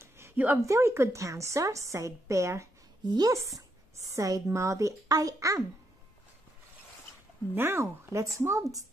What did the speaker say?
You are a very good dancer, said Bear. Yes, said Maudy, I am. Now, let's move.